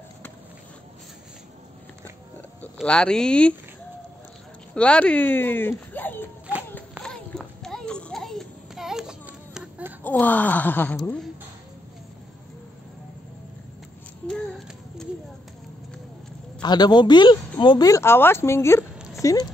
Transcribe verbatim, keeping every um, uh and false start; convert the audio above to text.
Lari. Lari. Wow. Ada mobil, mobil, awas minggir. Sini.